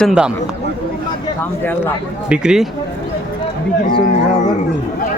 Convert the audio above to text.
দাম? দাম 1.5 লাখ। বিক্রি? বিক্রি 40,000।